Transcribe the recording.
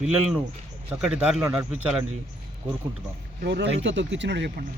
పిల్లలను చక్కటి దారిలో నడిపించాలని కోరుకుంటున్నాం. రోడ్లతో తొక్కిచ్చినట్టు చెప్పండి.